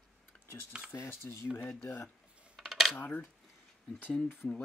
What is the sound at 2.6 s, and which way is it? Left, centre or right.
Coin, centre.